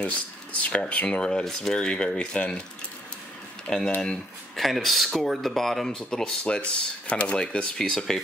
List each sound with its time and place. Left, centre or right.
0.0 s speech: left
3.7 s speech: centre
4.6 s speech: centre